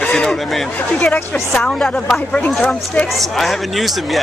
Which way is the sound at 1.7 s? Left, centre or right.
Centre.